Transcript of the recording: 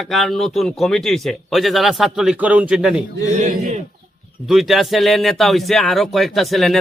এলাকার নতুন কমিটি হইছে, ওই যে যারা ছাত্রলীগ করে উনচিন্টানি, দুইটা ছেলে নেতা হইছে, আরো কয়েকটা ছেলে।